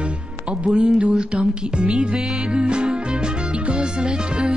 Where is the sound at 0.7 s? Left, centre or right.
Right.